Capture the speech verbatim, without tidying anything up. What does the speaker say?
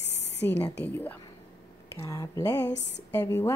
Cocina Te Ayuda. God bless everyone.